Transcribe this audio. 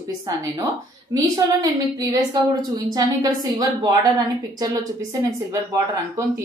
చూపిస్తాను నేను. మీషోలో నేను మీకు ప్రీవియస్ గా కూడా చూపించాను. ఇక్కడ సిల్వర్ బార్డర్ అని పిక్చర్ లో చూపిస్తే నేను సిల్వర్ బార్డర్ అనుకొని.